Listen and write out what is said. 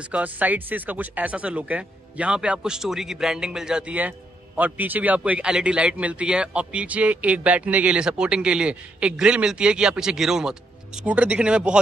इसका साइड से इसका कुछ ऐसा सा लुक है। यहाँ पे आपको स्टोरी की ब्रांडिंग मिल जाती है और पीछे भी आपको एक LED light मिलती है और पीछे एक बैठने के लिए सपोर्टिंग के लिए एक ग्रिल मिलती है कि आप पीछे गिरो मत। स्कूटर दिखने में बहुत